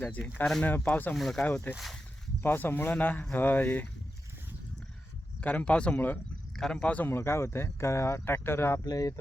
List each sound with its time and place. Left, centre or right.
0.6 s a man's voice: left
1.1 s speech: centre
1.4 s speech: centre
2.4 s a man's voice: left
5.4 s speech: centre
6.6 s speech: centre
6.8 s a man's voice: centre
7.1 s speech: left
8.8 s speech: left